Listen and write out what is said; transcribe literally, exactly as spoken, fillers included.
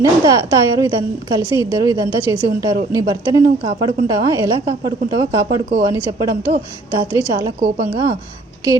తాయారు ఇదం కలిసి ఇద్దరు ఇదంతా చేసి ఉంటారు. నీ భర్తని నువ్వు కాపాడుకుంటావా, ఎలా కాపాడుకుంటావో కాపాడుకో అని చెప్పడంతో ధాత్రి చాలా కోపంగా. కే.